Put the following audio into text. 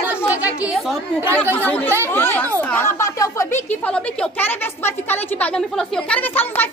Chega aqui. Só porque dizendo isso quer passar. Ela bateu, foi Biqui, falou, Biqui, eu quero é ver se tu vai ficar lá de baixo. Minha mãe falou assim, eu quero ver se ela não vai.